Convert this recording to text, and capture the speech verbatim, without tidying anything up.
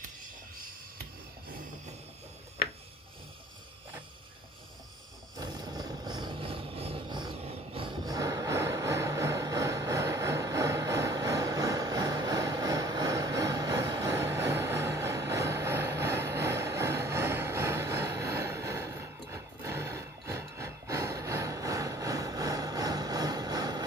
(no speech)